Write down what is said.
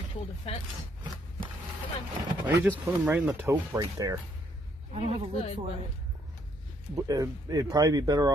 Cool defense. Come on. Why don't you just put them right in the tote right there? I don't have a lid for it. It'd probably be better off.